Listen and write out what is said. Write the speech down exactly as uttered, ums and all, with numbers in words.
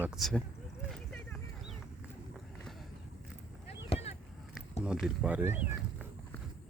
লাগছে নদীর পাড়ে।